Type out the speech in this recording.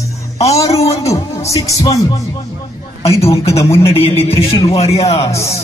6-1, 6-1. 5 ಅಂಕದ ಮುನ್ನಡೆಯಲ್ಲಿ ತ್ರಿಶೂಲ್ ವಾರಿಯರ್ಸ್.